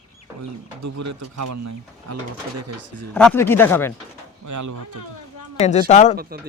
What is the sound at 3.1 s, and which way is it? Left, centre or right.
Speech, centre.